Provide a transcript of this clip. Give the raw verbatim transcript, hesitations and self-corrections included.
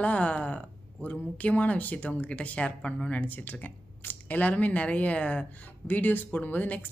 ஒரு முக்கியமான விஷயத்தை உங்ககிட்ட ஷேர் பண்ணணும்னு நினச்சிட்ருக்கேன். எல்லாருமே நிறைய வீடியோஸ் போடும்போது நெக்ஸ்ட்.